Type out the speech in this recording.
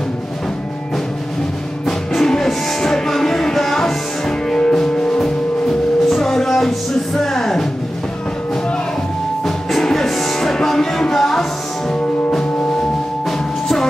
Czy jeszcze pamiętasz wczorajszy sen? Czy jeszcze pamiętasz?